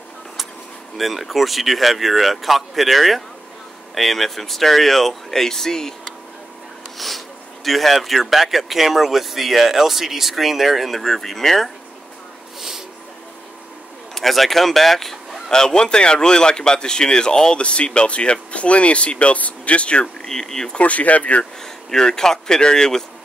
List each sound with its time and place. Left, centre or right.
0.9 s speech: centre
7.0 s speech: centre
12.5 s a sound: centre
14.1 s speech: centre; by 20.2 s left
20.2 s speech: centre
20.7 s speech: left
21.9 s speech: centre